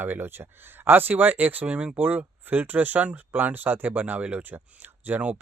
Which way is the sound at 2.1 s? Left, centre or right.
Right.